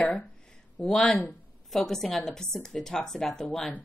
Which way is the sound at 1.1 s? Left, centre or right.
Centre.